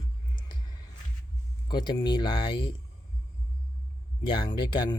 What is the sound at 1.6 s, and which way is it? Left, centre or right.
Speech, centre.